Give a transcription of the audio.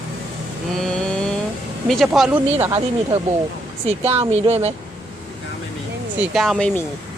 มีเฉพาะรุ่นนี้เหรอคะที่มีเทอร์โบ 49 มีด้วยไหม ไม่มี 49 ไม่มี